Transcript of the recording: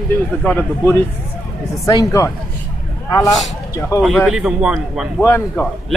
Hindus, the God of the Buddhists. It's the same God. Allah, Jehovah. Oh, you believe in one God.